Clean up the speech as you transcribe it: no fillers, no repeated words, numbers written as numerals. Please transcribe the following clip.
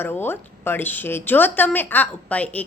કરવો જ પડશે. જો તમે આ ઉપાય એક